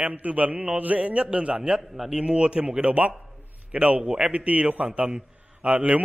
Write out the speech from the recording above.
Em tư vấn nó dễ nhất, đơn giản nhất là đi mua thêm một cái đầu bóc. Cái đầu của FPT nó khoảng tầm nếu.